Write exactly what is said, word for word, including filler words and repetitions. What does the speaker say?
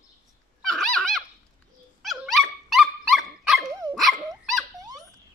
(no speech)